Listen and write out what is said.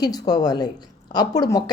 ఉడికించుకోవాలి. అప్పుడు మొక్క.